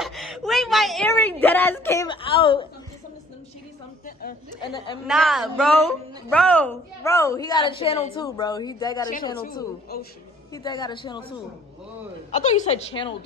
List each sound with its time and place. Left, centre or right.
0.0 s a sound: centre
4.0 s a sound: left
5.0 s a man's voice: centre
9.9 s a man's voice: left
10.5 s a woman's voice: centre
12.3 s a woman's voice: left